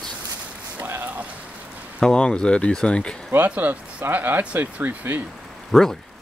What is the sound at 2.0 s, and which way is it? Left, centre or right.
Speech, centre.